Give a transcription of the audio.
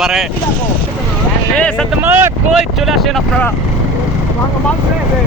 পারে। এ সাদ্দাম কই চলে আসেন আপনারা।